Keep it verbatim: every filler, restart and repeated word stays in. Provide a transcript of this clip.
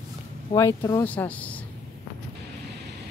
White rosas.